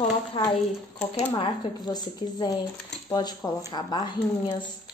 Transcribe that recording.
Colocar aí qualquer marca que você quiser, pode colocar barrinhas.